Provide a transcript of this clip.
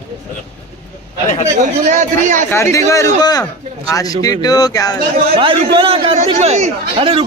कार्तिक भाई रुको, आशिकी 2 क्या? भाई रुको ना कार्तिक भाई, अरे रुको।